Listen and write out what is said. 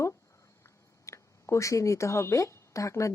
কষিয়ে নিতে হবে। ঢাকনা।